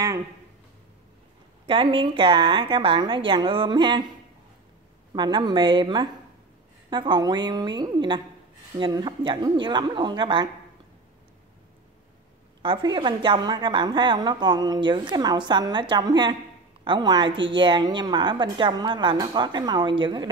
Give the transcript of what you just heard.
Cái miếng cà các bạn nó vàng ươm ha, mà nó mềm á, nó còn nguyên miếng gì nè, nhìn hấp dẫn dữ lắm luôn các bạn. Ở phía bên trong á, các bạn thấy không, nó còn giữ cái màu xanh ở trong ha. Ở ngoài thì vàng nhưng mà ở bên trong á, là nó có cái màu giữ.